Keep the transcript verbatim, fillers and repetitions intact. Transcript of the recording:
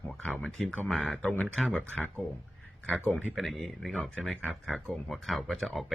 หัวเข่ามันทิ่มเข้ามาตรงกันข้ามกับขาโก่ง ขาโก่งที่เป็นอย่างนี้นึกออกใช่ไหมครับ ขาโก่งหัวเข่าก็จะออกไป